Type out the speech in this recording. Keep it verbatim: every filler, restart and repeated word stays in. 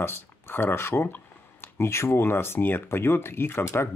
Хорошо, ничего у нас не отпадет и контакт.